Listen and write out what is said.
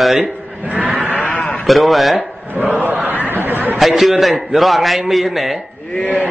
យព្រោះហ៎ហើយជឿតែរាល់ថ្ងៃមានទេ?